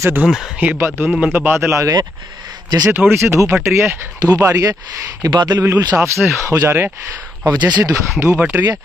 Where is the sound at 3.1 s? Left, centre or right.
Right.